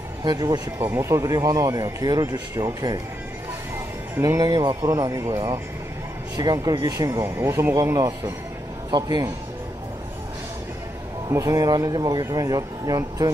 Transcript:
해주고 싶어. 모솔들이 환호하네요. 기회를 주시죠. 오케이. 능능이 와플은 아니고요. 시간 끌기 신공. 오스모각 나왔음. 토핑. 무슨 일 하는지 모르겠지만 연튼.